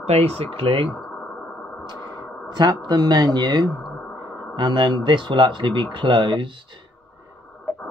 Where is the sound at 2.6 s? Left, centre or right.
Right.